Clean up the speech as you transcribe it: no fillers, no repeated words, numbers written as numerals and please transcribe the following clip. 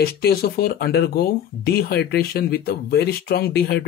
H2SO4 undergo dehydration with a very strong